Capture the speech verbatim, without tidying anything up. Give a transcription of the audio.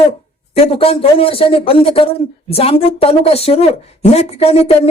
ते दुकान दोन वर्षांनी बंद करून जांबूत, तालुका शिरूर या ठिकाणी त्यांनी.